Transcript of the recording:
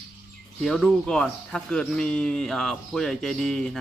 เดี๋ยวดูก่อนถ้าเกิดมีผู้ใหญ่ใจดีนะ